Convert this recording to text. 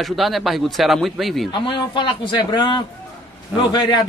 Ajudar, né, Barrigudo? Será muito bem-vindo. Amanhã eu vou falar com o Zé Branco, meu vereador.